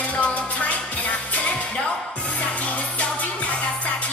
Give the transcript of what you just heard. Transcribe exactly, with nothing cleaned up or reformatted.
Long time and I tell it no. Sake to soju, Nagasaki.